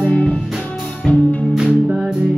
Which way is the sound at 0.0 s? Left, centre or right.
Left.